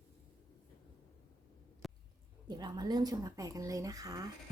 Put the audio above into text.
เดี๋ยวเรามาเริ่มชงกาแฟกันเลยนะคะ